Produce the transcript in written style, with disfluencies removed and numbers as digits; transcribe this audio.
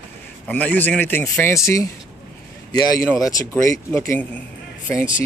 I'm not using anything fancy. Yeah, you know, that's a great looking fancy.